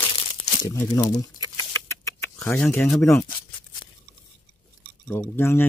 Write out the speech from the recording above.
เก็บให้พี่น้องเบิ่ง ขาย่างแข็งครับพี่น้อง ดอกย่างใหญ่